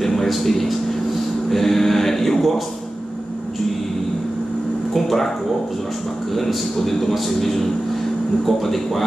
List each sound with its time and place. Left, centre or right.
0.0 s a man's voice: centre
4.9 s a man's voice: centre
6.3 s a man's voice: centre